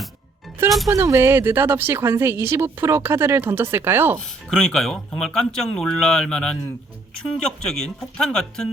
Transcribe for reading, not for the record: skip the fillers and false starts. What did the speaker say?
트럼프는 왜 느닷없이 관세 25% 카드를 던졌을까요? 그러니까요. 정말 깜짝 놀랄 만한 충격적인 폭탄 같은.